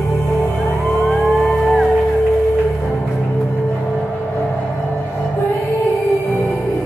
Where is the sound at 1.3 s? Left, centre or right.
Centre.